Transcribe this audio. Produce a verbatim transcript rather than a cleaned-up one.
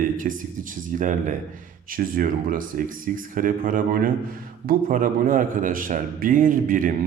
Kesikli çizgilerle çiziyorum. Burası eksi x kare parabolü. Bu parabolü arkadaşlar bir birim.